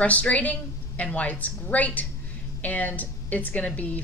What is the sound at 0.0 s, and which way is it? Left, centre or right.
Speech, left.